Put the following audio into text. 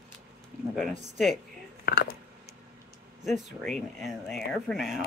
I'm going to stick this ring in there for now.